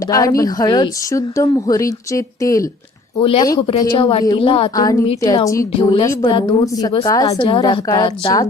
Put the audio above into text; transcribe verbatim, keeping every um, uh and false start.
आणि हळद, शुद्ध मोहरीचे तेल ओल्या खोबऱ्याच्या वाटीला आतून मीठ लावून ठेवल्यास त्या दोन दिवस ताज्या राहतात. दात.